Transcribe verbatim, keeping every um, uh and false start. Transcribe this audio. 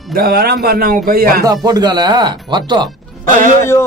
இந்த வரான் பாருண்ணா உங்க பையன். வந்தா போட்டுக்கால வரட்டும். ஐயோ.